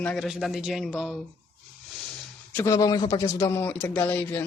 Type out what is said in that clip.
Nagrać w dany dzień, bo przykładowo mój chłopak jest w domu i tak dalej, więc.